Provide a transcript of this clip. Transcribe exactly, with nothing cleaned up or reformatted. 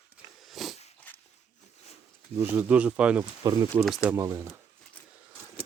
Дуже, дуже файно в парнику росте малина.